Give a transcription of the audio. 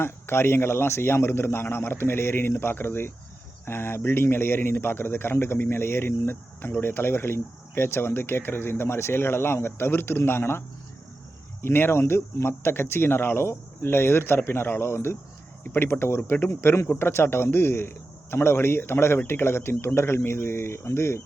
காரியங்களெல்லாம் செய்யாமல் இருந்திருந்தாங்கன்னா, மரத்து மேலே ஏறி நின்று பார்க்குறது, பில்டிங் மேலே ஏறி நின்று பார்க்குறது, கரண்ட் கம்பி மேலே ஏறி நின்று தங்களுடைய தலைவர்களின் பேச்சை வந்து கேட்குறது, இந்த மாதிரி செயல்களெல்லாம் அவங்க தவிர்த்திருந்தாங்கன்னா இந்நேரம் வந்து மற்ற கட்சியினராலோ இல்லை எதிர்த்தரப்பினராலோ வந்து இப்படிப்பட்ட ஒரு பெரும் பெரும் குற்றச்சாட்டை வந்து தமிழக வெற்றி கழகத்தின் தொண்டர்கள் மீது வந்து.